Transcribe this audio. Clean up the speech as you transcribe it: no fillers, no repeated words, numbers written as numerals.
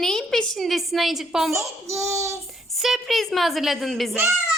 Neyin peşindesin Ayıcık Bonbon? Sürpriz. Sürpriz mi hazırladın bize?